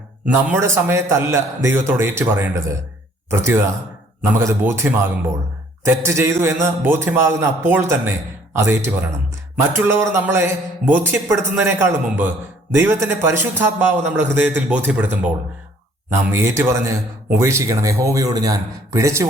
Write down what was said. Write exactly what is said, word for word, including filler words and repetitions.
നമ്മുടെ സമയത്തല്ല ദൈവത്തോട് ഏറ്റുപറയേണ്ടത്. പ്രത്യുത നമുക്കത് ബോധ്യമാകുമ്പോൾ, തെറ്റ് ചെയ്തു എന്ന് ബോധ്യമാകുന്ന അപ്പോൾ തന്നെ അത് ഏറ്റുപറയണം. മറ്റുള്ളവർ നമ്മളെ ബോധ്യപ്പെടുത്തുന്നതിനേക്കാളും മുമ്പ് ദൈവത്തിന്റെ പരിശുദ്ധാത്മാവ് നമ്മുടെ ഹൃദയത്തിൽ ബോധ്യപ്പെടുത്തുമ്പോൾ നാം ഏറ്റുപറഞ്ഞ് ഉപേക്ഷിക്കണം. യഹോവയോട് ഞാൻ പിഴച്ചു.